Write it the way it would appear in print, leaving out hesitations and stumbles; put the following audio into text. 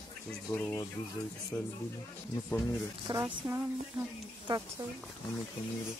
Це здорово, дуже XL буде. Ну поміряй. Красна. Та це. А ну поміряй.